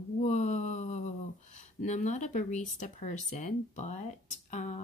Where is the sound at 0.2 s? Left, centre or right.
Left.